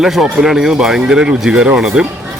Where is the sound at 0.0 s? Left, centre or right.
Centre.